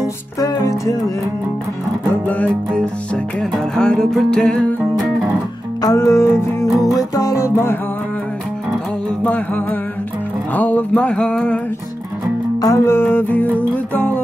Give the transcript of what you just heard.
Fairy tale end. Love like this I cannot hide or pretend. I love you with all of my heart, all of my heart, all of my heart. I love you with all.